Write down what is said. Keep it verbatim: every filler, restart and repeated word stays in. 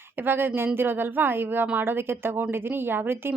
ಇವಾಗ ನೆಂದಿರೋದಲ್ವ, ಇವಾಗ ಮಾಡೋದಕ್ಕೆ ತಗೊಂಡಿದ್ದೀನಿ. ಯಾವ ರೀತಿ.